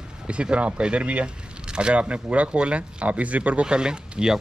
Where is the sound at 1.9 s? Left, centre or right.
Right.